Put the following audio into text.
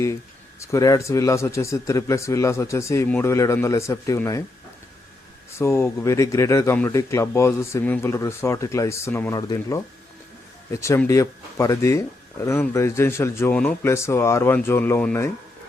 Square yards villas వచ్చేసి, triplex villas వచ్చేసి 3700 SFT ఉన్నాయి. So very greater community, club house, swimming pool, resort ఇట్లా ఇస్తున్నాం అన్నట్టు. దీంట్లో హెచ్ఎండిఏ పరిధి, residential zone plus R1 జోన్లో ఉన్నాయి.